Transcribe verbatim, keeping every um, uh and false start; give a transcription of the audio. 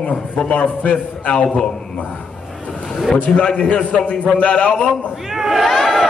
From our fifth album. Would you like to hear something from that album? Yeah!